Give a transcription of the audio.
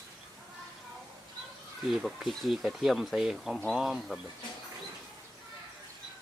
จีบักพริกจีกระเทียมใส่หอมๆครับ